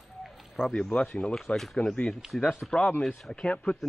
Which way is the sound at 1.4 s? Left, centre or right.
Centre.